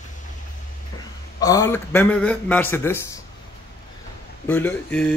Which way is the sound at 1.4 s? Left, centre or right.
Centre.